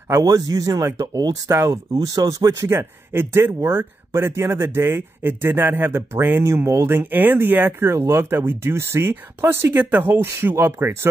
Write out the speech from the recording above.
I was using like the old style of Usos, which again, it did work, but at the end of the day, it did not have the brand new molding and the accurate look that we do see. Plus, you get the whole shoe upgrade. So